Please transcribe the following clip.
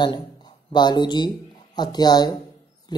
Biology अध्याय।